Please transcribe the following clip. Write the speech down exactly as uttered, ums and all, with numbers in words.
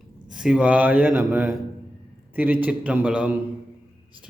சிவாய நம. திருச்சிற்றம்பலம்.